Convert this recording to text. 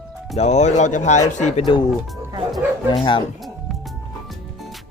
เดี๋ยวเราจะพา FC ไปดู นะครับ